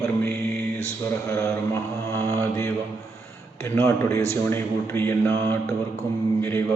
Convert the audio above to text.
பரமேஸ்வர ஹர மகாதேவா. தென்னாட்டுடைய சிவனை போற்றி, எந்நாட்டவர்க்கும் இறைவா.